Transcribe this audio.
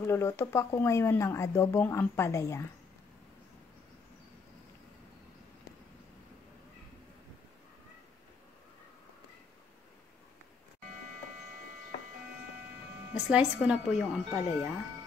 Magluluto po ako ngayon ng adobong ampalaya. Na-slice ko na po yung ampalaya.